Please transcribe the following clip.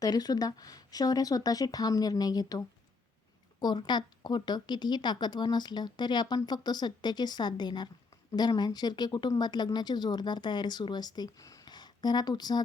तरीसुद्धा शौर्य स्वतःशी ठाम निर्णय घेतो. कोर्टात खोटं कितीही ताकदवान असलं तरी आपण फक्त सत्याचीच साथ देणार. दरम्यान शिर्के कुटुंबात लग्नाची जोरदार तयारी सुरू असते. घरात उत्साह.